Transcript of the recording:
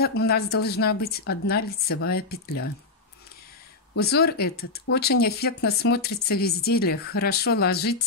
У нас должна быть одна лицевая петля. Узор этот очень эффектно смотрится в изделиях, хорошо ложится.